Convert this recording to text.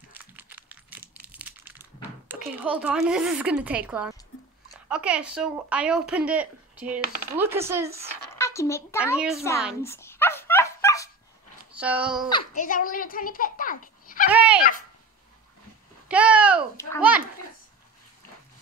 Okay, hold on. This is gonna take long. Okay, so I opened it. Here's Lucas's. I can make dog And here's mine. sounds. So, There's our little tiny pet dog. 3, 2, 1.